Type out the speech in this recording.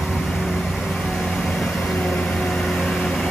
(no speech)